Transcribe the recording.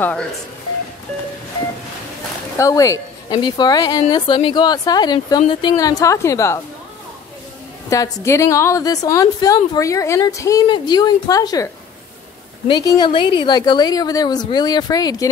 Cards. Oh wait, and before I end this, let me go outside and film the thing that I'm talking about. That's getting all of this on film for your entertainment viewing pleasure. Making a lady, like a lady over there was really afraid getting